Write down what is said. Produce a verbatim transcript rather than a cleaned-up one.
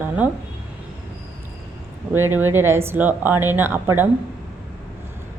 వేడి వేడి రైస్లో ఆనియన్ అప్పడం.